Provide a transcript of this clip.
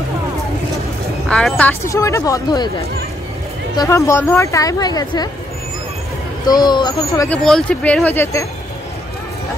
আর 5টার সময় এটা বন্ধ হয়ে যায়। তো এখন বন্ধ হওয়ার টাইম হয়ে গেছে, তো এখন সবাইকে বলছে বের হয়ে যেতে।